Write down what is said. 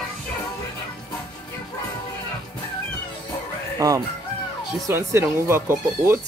This one sitting over a cup of oats.